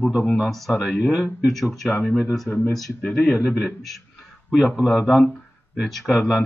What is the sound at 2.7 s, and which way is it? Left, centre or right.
Speech, centre.